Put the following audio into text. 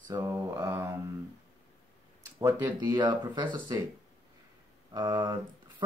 So what did the professor say?